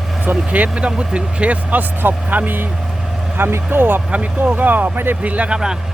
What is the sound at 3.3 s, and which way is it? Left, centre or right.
Speech, right.